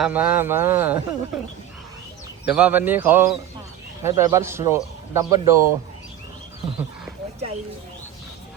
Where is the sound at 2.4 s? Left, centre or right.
Centre.